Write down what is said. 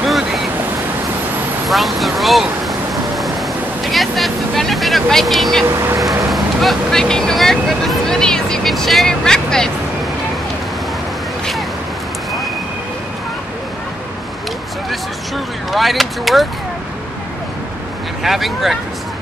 Smoothie from the road. I guess that's the benefit of biking to work with a smoothie is you can share your breakfast. So this is truly riding to work and having breakfast.